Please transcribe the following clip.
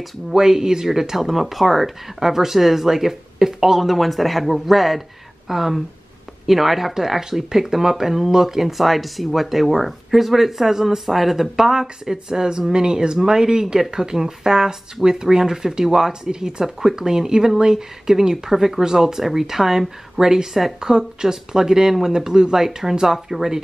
It's way easier to tell them apart versus like if all of the ones that I had were red, you know, I'd have to actually pick them up and look inside to see what they were. Here's what it says on the side of the box. It says, Mini is mighty, get cooking fast with 350 watts. It heats up quickly and evenly, giving you perfect results every time. Ready, set, cook. Just plug it in. When the blue light turns off, you're ready.